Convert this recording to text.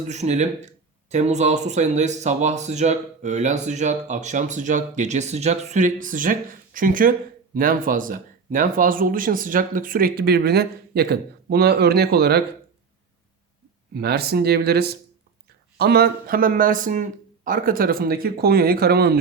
Düşünelim. Temmuz Ağustos ayındayız. Sabah sıcak, öğlen sıcak, akşam sıcak, gece sıcak, sürekli sıcak. Çünkü nem fazla. Nem fazla olduğu için sıcaklık sürekli birbirine yakın. Buna örnek olarak Mersin diyebiliriz. Ama hemen Mersin'in arka tarafındaki Konya'yı, Karaman'ı.